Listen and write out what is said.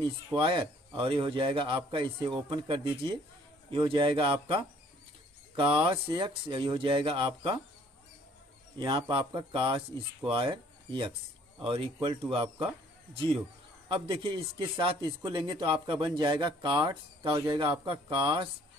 Square और ये हो जाएगा आपका, इसे ओपन कर दीजिए, ये हो जाएगा आपका कॉस एक्स, ये हो जाएगा आपका यहाँ पर आपका cos square x और इक्वल टू आपका 0। अब देखिए इसके साथ इसको लेंगे तो आपका बन जाएगा कास का हो जाएगा आपका कास।